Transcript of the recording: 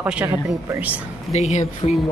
Ko siya ka-trippers. They have free.